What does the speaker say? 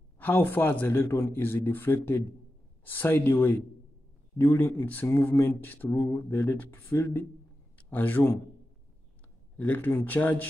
How far the electron is deflected sideways during its movement through the electric field? Assume electron charge.